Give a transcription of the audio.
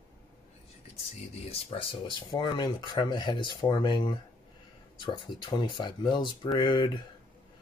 As you can see, the espresso is forming, the crema head is forming. It's roughly 25 mils brewed.